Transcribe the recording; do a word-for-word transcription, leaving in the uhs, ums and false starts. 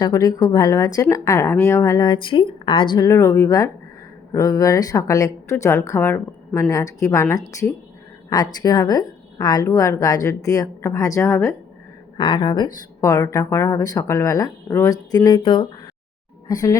আশা করি খুব ভালো আছেন আর আমিও ভালো আছি। আজ হলো রবিবার। রবিবারে সকালে একটু জলখাবার মানে আর কি বানাচ্ছি। আজকে হবে আলু আর গাজর দিয়ে একটা ভাজা হবে, আর হবে পরোটা করা হবে সকালবেলা। রোজ দিনেই তো আসলে।